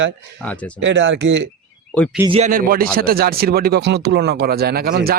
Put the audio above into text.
আচ্ছা আচ্ছা। এটা আর কি। ওই ফিজিয়ানের বডির সাথে জার্সির বডি কখনো তুলনা করা যায় না, কারণ।